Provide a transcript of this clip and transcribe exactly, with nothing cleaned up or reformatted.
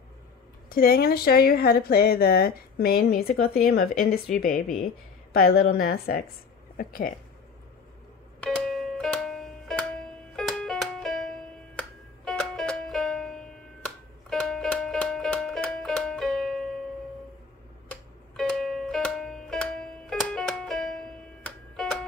Today I'm going to show you how to play the main musical theme of Industry Baby by Lil Nas X. Okay.